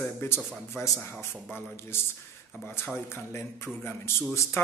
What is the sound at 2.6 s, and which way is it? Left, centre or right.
Speech, left.